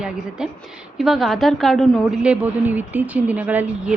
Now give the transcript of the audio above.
ಆಗಿರುತ್ತೆ. ಇವಾಗ ಆಧಾರ್ ಕಾರ್ಡು ನೋಡಿಲೇಬೋದು ನೀವು ಇತ್ತೀಚಿನ ದಿನಗಳಲ್ಲಿ.